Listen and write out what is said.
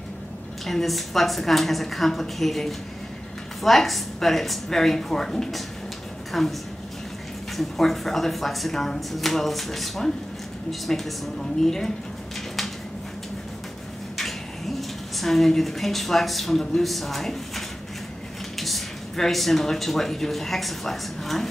And this flexagon has a complicated flex, but it's very important. It's important for other flexagons as well as this one. Let me just make this a little neater. Okay, so I'm going to do the pinch flex from the blue side. Just very similar to what you do with a hexaflexagon.